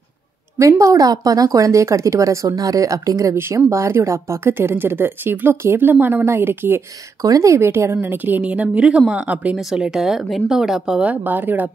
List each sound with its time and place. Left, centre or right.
0.6 s speech: right
3.3 s speech: right
7.2 s a woman's voice: right; by 9.6 s centre
9.6 s speech: centre
11.0 s a woman's voice: centre